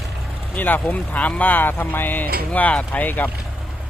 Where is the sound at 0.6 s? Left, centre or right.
Left.